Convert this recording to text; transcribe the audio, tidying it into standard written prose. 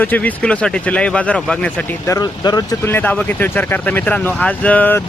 20 किलोसाठीचे live बाजार बघण्यासाठी दररोजच्या तुलनेत आवकेचा विचार करता मित्रांनो, आज.